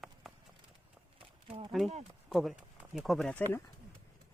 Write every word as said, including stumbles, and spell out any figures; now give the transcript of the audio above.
आणि खोबरे, हे खोबऱ्याचं आहे ना.